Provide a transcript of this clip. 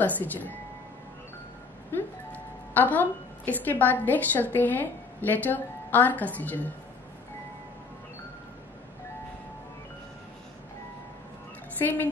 का सिजिल। अब हम इसके बाद नेक्स्ट चलते हैं लेटर are का सिजिल। सेम।